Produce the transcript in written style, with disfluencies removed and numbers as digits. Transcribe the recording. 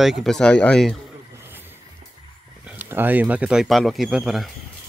Pues hay más que todo hay palo aquí, pues, para.